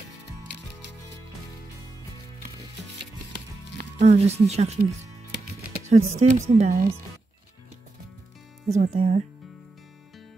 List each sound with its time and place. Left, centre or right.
4.0 s speech: right
5.3 s music: right
6.5 s speech: right
8.7 s speech: right